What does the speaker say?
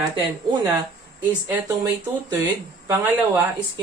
Natin. Una is etong may 2/3. Pangalawa is